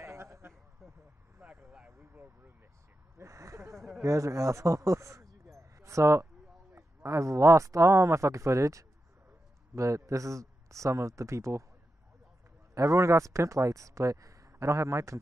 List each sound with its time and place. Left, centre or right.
0.0 s a sound: right
1.4 s speech: centre
3.2 s speech: right
12.7 s speech: right